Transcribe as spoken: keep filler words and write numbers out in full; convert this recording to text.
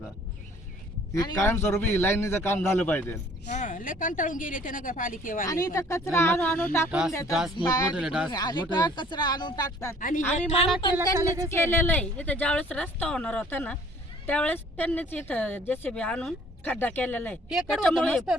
ही कायमस्वरूपी लाईनीचं काम झालं पाहिजे. हा, लय कंटाळून गेले ते नगरपालिकेवाले. आणि इथं कचरा आणून आणून टाकून देतात. डास- डास मोठमोठे बाहेर डास आले का कचरा आणून टाकतात. आणि हे काम आम्ही मना केलं का पण त्यांनीच लगेच केलेलं आहे. इथं ज्यावेळेस रस्ता होणार होता ना, त्यावेळेस त्यांनीच इथं जेसीबी आणून खड्डा केलेला आहे. टेकड होतं त्याच्यामुळे मस्त.